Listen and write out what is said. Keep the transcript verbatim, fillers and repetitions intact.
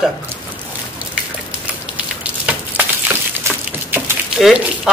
तक। ए।